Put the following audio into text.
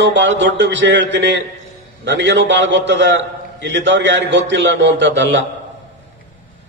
ಬಹಳ ದೊಡ್ಡ ವಿಷಯ ಹೇಳ್ತೀನಿ, ನನಗೇನೋ ಬಹಳ ಗೊತ್ತದ, ಇಲ್ಲಿದ್ದವ್ರಿಗೆ ಯಾರಿಗೂ ಗೊತ್ತಿಲ್ಲ ಅನ್ನುವಂಥದ್ದಲ್ಲ.